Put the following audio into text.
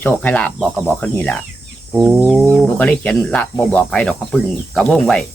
โชคให้ลาภบอกก็บอกเขานี่แหละ โอ้ ผมก็เลยเขียนละบ่บอกไผดอกเขาพึ่งกระวงไว้